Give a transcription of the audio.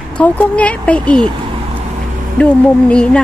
เขาก็แงะไปอีก ดูมุมนี้นะ